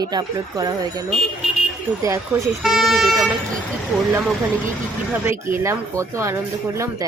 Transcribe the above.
এটা আপলোড করা হয়ে গেল। তো দেখো শেষ পর্যন্ত ভিডিওটা, আমরা কী কী করলাম ওখানে গিয়ে, কী কীভাবে গেলাম, কত আনন্দ করলাম।